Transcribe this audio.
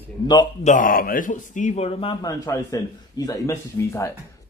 Not, nah, man. It's what Steve or the madman tried to send. He's like, he messaged me. He's like,